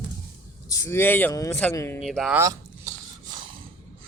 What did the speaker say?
주의 영상입니다.